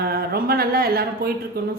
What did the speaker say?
ரொம்ப நல்லா எல்லாரும் போயிட்டுருக்கணும்.